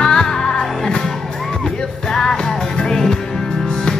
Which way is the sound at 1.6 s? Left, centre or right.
Centre.